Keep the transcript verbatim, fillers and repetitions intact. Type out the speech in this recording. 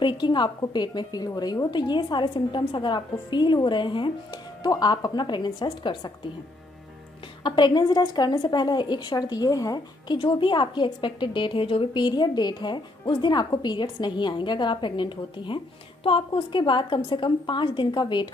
Pricking आपको पेट में feel हो रही हो। तो ये सारे सिम्टम्स अगर आपको फील हो रहे हैं तो आप अपना प्रेगनेंसी टेस्ट कर सकती हैं। अब प्रेगनेंसी टेस्ट करने से पहले एक शर्त ये है कि जो भी आपकी एक्सपेक्टेड डेट है, जो भी पीरियड डेट है, उस दिन आपको पीरियड्स नहीं आएंगे। अगर आप प्रेग्नेंट होती हैं तो आपको उसके बाद कम से कम पाँच दिन का वेट।